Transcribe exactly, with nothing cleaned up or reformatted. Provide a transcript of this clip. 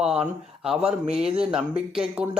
அவர் மீது நம்பிக்கை கொண்ட.